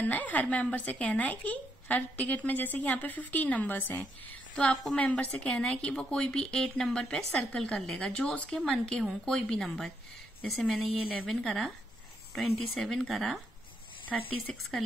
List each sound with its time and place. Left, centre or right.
0.0 s a woman's voice: centre
14.4 s a woman's voice: centre